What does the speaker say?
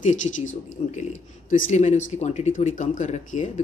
ही अच्छी चीज़ होगी उनके लिए, तो इसलिए मैंने उसकी क्वांटिटी थोड़ी कम कर रखी है।